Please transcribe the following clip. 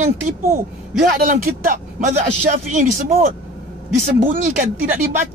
Yang tipu. Lihat dalam kitab Mazhab Syafi'i disebut, disembunyikan, tidak dibaca.